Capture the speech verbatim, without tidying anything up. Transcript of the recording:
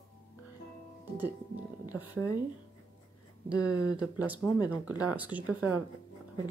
De, la feuille de, de placement. Mais donc là, ce que je peux faire avec